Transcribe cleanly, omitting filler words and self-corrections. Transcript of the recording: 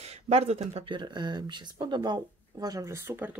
Bardzo ten papier mi się spodobał. Uważam, że super.